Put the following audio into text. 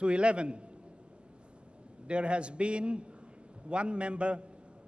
To 11. There has been one member.